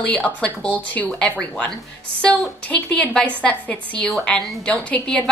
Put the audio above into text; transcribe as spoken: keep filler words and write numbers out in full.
Applicable to everyone. So take the advice that fits you and don't take the advice